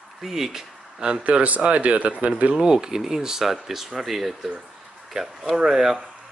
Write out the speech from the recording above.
Leak, and there is idea that when we look inside this radiator cap area,